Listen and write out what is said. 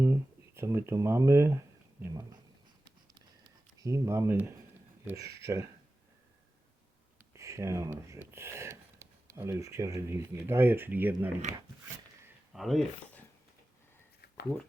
I co my tu mamy? Nie mamy. I mamy jeszcze księżyc. Ale już księżyc nic nie daje, czyli jedna linia. Ale jest. Kurczę.